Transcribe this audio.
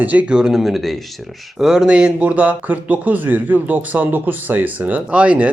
Görünümünü değiştirir. Örneğin burada 49,99 sayısını aynen.